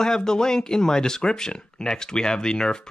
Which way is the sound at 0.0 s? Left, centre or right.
Left.